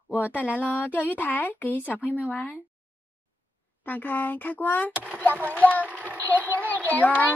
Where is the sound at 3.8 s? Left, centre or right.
Left.